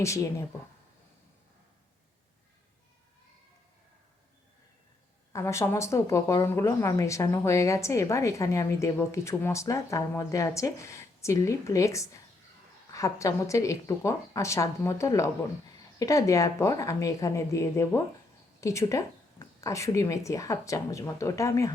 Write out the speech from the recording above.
মিশিয়ে নেব। আমার সমস্ত উপকরণগুলো আমার মেশানো হয়ে গেছে। এবার এখানে আমি দেব কিছু মশলা। তার মধ্যে আছে chilli flakes half চামচের একটু কম আর স্বাদ মতো লবণ। এটা দেওয়ার পর আমি এখানে দিয়ে দেব কিছুটা কাসুরি মেথি হাফ চামচ মতো। ওটা আমি